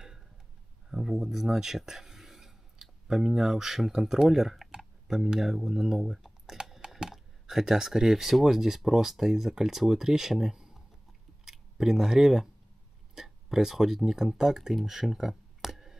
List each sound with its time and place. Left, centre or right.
0.8 s speech: centre
4.6 s typing: centre
5.4 s speech: centre
6.5 s typing: centre
7.0 s speech: centre